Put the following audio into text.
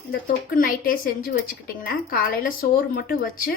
இந்த தொக்கு நைட்டே செஞ்சு வச்சுக்கிட்டிங்கன்னா காலையில் சோறு மட்டும் வச்சு.